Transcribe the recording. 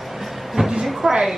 Did you cry?